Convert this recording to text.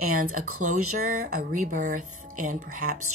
And a closure, a rebirth, and perhaps